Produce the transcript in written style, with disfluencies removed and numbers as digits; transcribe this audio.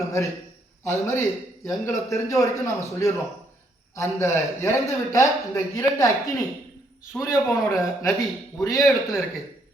மாதிரி அது மாதிரி எங்களை தெரிஞ்ச வரைக்கும் நாங்கள் சொல்லிடுறோம். அந்த இறந்து விட்டால் இந்த இரண்டு அக்கினி சூரிய பவனோட நதி ஒரே இடத்துல இருக்குது.